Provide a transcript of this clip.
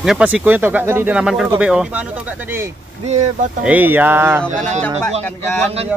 Ini pas ikonyo togak tadi den amankan ko BO. Di mano togak tadi? Di batang. Iya. Kan campakkan kan.